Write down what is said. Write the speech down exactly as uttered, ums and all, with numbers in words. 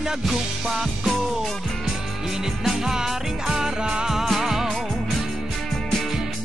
Nagkupa ko, init ng haring araw.